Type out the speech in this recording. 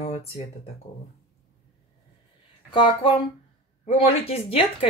Цвета такого. Как вам? Вы можете с детками.